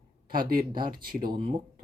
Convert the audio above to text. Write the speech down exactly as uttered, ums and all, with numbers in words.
তাদের দ্বার ছিল উন্মুক্ত।